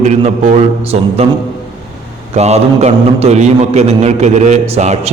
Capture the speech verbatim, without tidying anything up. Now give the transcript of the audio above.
ിരുന്നപ്പോൾ സ്വന്തം കാതും കണ്ണും തൊലിയുമൊക്കെ നിങ്ങൾക്കെതിരെ സാക്ഷി.